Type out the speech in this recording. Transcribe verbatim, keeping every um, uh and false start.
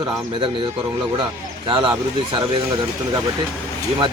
మెదక్ నియోజకవర్గంలో కూడా చాలా అభివృద్ధి శరవేగంగా జరుగుతుంది కాబట్టి ఈ మధ్య.